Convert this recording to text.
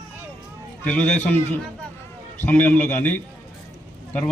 తెలుగుదేశం సమయంలో కానీ.